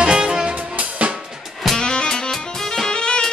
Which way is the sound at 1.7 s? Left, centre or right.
Left.